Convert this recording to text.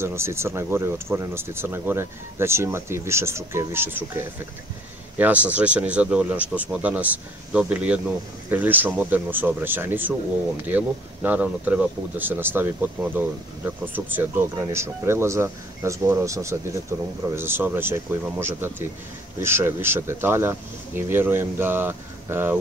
Povezanosti Crne Gore i otvorenosti Crne Gore, da će imati višestruke efekte. Ja sam srećan i zadovoljan što smo danas dobili jednu prilično modernu saobraćajnicu u ovom dijelu. Naravno, treba put da se nastavi potpuno do rekonstrukcija do graničnog prelaza. Razgovarao sam sa direktorom Uprave za saobraćaj koji vam može dati više detalja i vjerujem da